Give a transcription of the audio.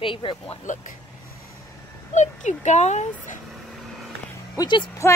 Favorite one. Look. Look, you guys. We just